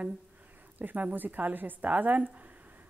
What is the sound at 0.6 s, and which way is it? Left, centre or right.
A woman's voice, right.